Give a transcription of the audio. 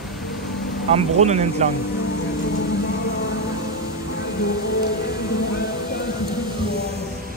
Am Brunnen entlang.